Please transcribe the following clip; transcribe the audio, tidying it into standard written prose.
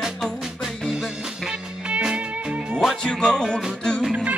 Oh baby, what you gonna do?